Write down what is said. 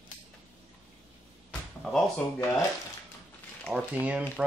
I've also got RPM